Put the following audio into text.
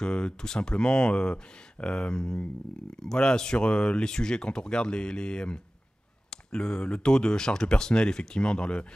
Tout simplement, voilà, sur les sujets, quand on regarde le taux de charge de personnel, effectivement, dans le